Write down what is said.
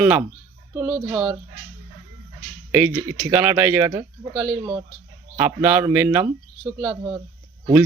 নাম? টুলুধর। এই ঠিকানাটা এই জায়গাটার? বোকালির মঠ। আপনার মেয়ের নাম? শুক্লাধর। হুল।